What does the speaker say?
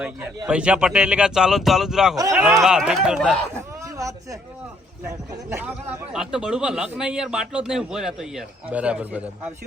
પૈસા પટે એટલે કે ચાલુ ને ચાલુ જ રાખો. વાહ, અભિક જોરદાર. આ તો બડુબા લક નહીં યાર, બાટલો જ નહીં ઉભો રહેતો યાર. બરાબર.